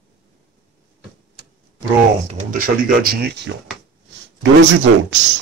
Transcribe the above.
Pronto, vamos deixar ligadinho aqui, ó. 12 volts.